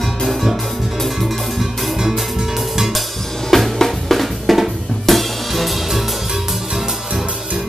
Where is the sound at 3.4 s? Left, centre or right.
Centre.